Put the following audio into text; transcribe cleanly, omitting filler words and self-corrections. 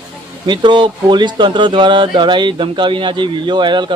મિત્રો, પોલીસ તંત્ર દ્વારા ડરાઈ ધમકાવીને આજે વિડીયો વાયરલ.